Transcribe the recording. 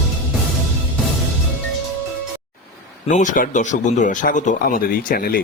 নমস্কার দর্শক বন্ধুরা, স্বাগত আমাদের এই চ্যানেলে।